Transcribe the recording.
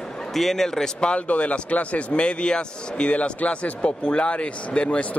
Tiene el respaldo de las clases medias y de las clases populares de nuestro